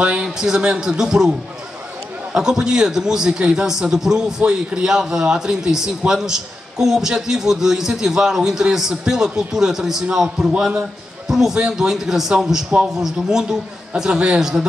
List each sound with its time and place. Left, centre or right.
0.0 s a man's voice: centre
2.3 s a man's voice: centre
11.2 s a man's voice: centre